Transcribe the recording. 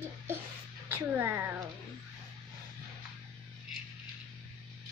It's 12.